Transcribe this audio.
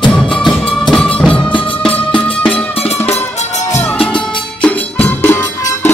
(no speech)